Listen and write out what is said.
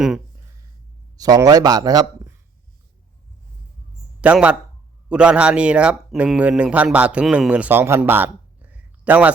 200 บาทนะครับ จังหวัดอุดรธานีนะครับ 11,000 บาทถึง 12,000 บาท จังหวัด